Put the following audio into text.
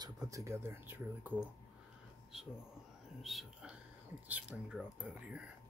Are put together. It's really cool. So here's the spring drop out here.